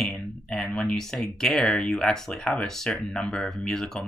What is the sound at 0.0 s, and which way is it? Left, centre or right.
Speech, centre.